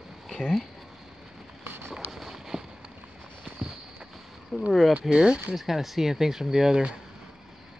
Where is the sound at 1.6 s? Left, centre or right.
Right.